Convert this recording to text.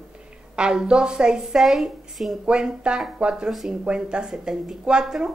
Al 266 50 450 74.